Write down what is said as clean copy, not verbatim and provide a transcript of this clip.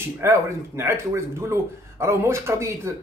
معاه ولازم تنعت له ولازم تقول له راه ماهوش قضية.